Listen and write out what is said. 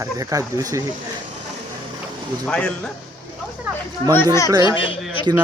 एकाच दिवशी. मंदिर इकडे आहे. किनारा.